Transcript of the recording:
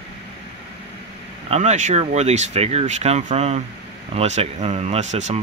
I'm not sure where these figures come from, unless it's somebody.